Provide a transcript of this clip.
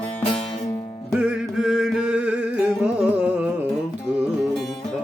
Bülbülüm altın.